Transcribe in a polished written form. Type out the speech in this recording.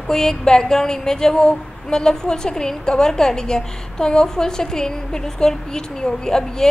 कोई एक background image है वो मतलब full screen cover कर रही है तो हम वो फुल स्क्रीन फिर उसको रिपीट नहीं होगी। अब ये।